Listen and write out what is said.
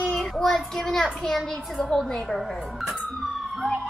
Was giving out candy to the whole neighborhood.